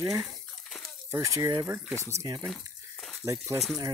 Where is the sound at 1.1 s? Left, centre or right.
Right.